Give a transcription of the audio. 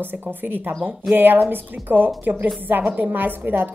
Você conferir, tá bom? E aí ela me explicou que eu precisava ter mais cuidado.